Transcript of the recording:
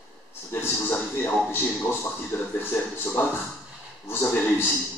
C'est-à-dire si vous arrivez à empêcher une grosse partie de l'adversaire de se battre, vous avez réussi.